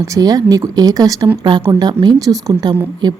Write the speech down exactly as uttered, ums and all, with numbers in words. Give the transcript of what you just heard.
అక్షయ, నీకు ఏ కష్టం రాకుండా మేం చూసుకుంటాము.